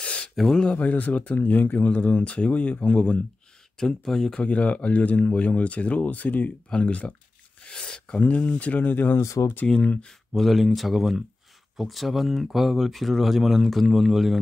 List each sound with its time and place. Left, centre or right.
0.0 s a sound: left
0.7 s speech: left
1.9 s speech: left
3.7 s speech: centre
4.4 s speech: left
7.7 s a sound: centre
8.1 s speech: left
10.0 s speech: centre